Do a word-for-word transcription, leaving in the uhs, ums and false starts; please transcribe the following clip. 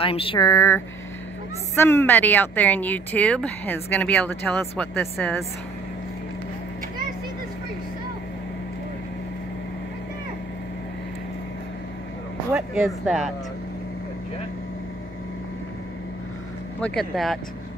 I'm sure somebody out there in YouTube is gonna be able to tell us what this is. You gotta see this for yourself. Right there. What is that? Look at that.